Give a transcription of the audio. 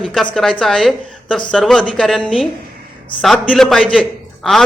विकास करायचा आहे तर सर्व अधिकाऱ्यांनी साथ दिलं पाहिजे. आज.